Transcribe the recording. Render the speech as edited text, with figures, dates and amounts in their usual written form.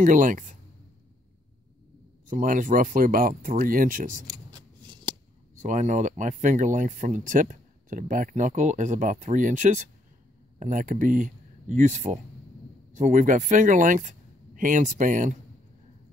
Finger length. So mine is roughly about 3 inches. So I know that my finger length from the tip to the back knuckle is about 3 inches, and that could be useful. So we've got finger length, hand span.